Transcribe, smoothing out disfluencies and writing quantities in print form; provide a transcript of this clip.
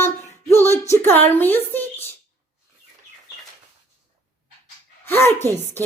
Yola çıkar mıyız hiç? Herkes.